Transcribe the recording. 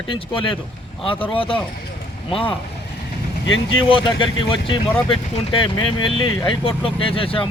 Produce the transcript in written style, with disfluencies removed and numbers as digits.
పట్టించుకోలేదు. ఆ తర్వాత మా ఎన్జిఓ దగ్గరికి వచ్చి మొరపెట్టుకుంటే మేము వెళ్ళి హైకోర్టులో కేసేసాము.